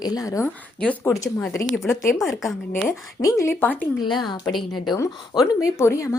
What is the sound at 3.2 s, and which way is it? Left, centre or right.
Speech, left.